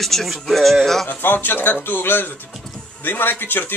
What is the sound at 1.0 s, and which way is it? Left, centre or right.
Speech, left.